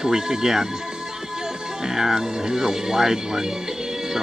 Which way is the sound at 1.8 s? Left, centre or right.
Centre.